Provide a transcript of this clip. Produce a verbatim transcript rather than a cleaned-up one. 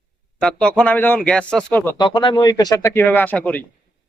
তা তখন আমি যখন গ্যাস চার্জ করবো, তখন আমি ওই প্রেশারটা কিভাবে আশা করি?